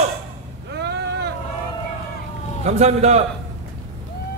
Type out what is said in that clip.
감사합니다.